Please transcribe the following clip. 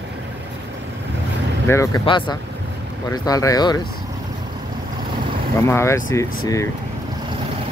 De lo que pasa por estos alrededores. Vamos a ver si.